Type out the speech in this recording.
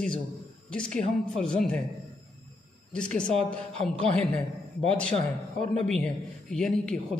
अज़ीज़ो, जिसके हम फ़र्ज़ंद हैं, जिसके साथ हम काहिन हैं, बादशाह हैं और नबी हैं, यानी कि खुदा।